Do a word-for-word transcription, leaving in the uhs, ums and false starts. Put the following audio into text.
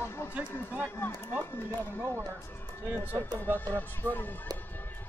I'm a little taken aback when you come up to me out of nowhere saying something about that I'm spreading.